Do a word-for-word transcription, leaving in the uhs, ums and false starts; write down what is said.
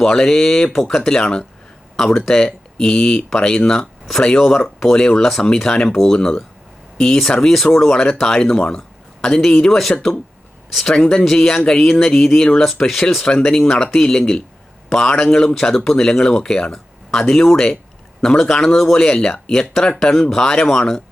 വളരെ പൊക്കത്തിലാണ് അവിടുത്തെ ഈ പറയുന്ന ഫ്ലൈ ഓവർ പോലെയുള്ള സംവിധാനം പോകുന്നത്. ഈ സർവീസ് റോഡ് വളരെ താഴ്ന്നുമാണ്. അതിന്റെ ഇരുവശത്തും സ്ട്രെങ്തൻ ചെയ്യാൻ കഴിയുന്ന രീതിയിലുള്ള സ്പെഷ്യൽ സ്ട്രെങ്തനിങ് നടത്തിയില്ലെങ്കിൽ പാടങ്ങളും ചതുപ്പ് നിലങ്ങളുമൊക്കെയാണ്. അതിലൂടെ നമ്മൾ കാണുന്നത് പോലെയല്ല, എത്ര ടൺ ഭാരമാണ്.